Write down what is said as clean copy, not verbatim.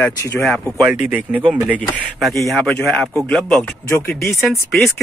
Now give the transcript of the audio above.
अच्छी जो है आपको क्वालिटी देखने को मिलेगी। बाकी यहाँ पर जो है आपको ग्लव बॉक्स जो कि डिसेंट स्पेस के